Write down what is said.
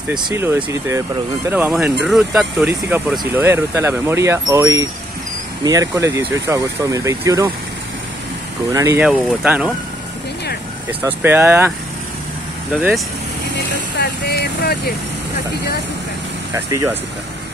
Este Siloé City TV para los entero. Vamos en ruta turística por Siloé, ruta de la memoria, hoy miércoles 18 de agosto de 2021, con una niña de Bogotá, ¿no? Sí, señor. Está hospedada, ¿dónde es? En el hostal de Roger, Castillo de Azúcar. Castillo de Azúcar.